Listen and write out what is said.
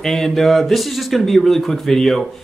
And this is just going to be a really quick video.